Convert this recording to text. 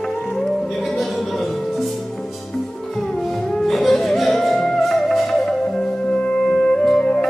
એક જ બાજુ કરવાનું, બે બાજુ જગ્યા.